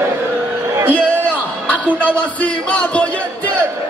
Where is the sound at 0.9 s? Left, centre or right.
Right.